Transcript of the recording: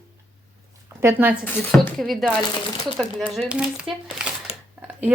15% ідеальний відсоток для жирності.